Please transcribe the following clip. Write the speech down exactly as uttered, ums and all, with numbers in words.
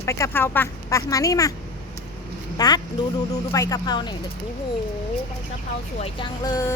ใบกะเพราปะปะมานี่มา ตัดดูดูดูดูใบกะเพราเนี่ยโอ้โหใบกะเพราสวยจังเล